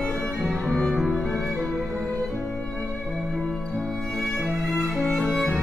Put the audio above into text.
(no speech)